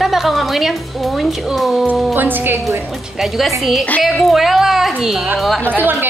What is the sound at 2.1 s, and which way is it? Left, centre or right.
Speech, right.